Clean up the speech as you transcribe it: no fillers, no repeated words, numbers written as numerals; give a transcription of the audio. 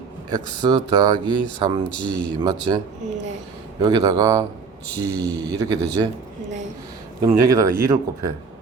X 더하기 3z 맞지? 네. 여기다가 z 이렇게 되지? 네. 그럼 여기다가 2를 곱해.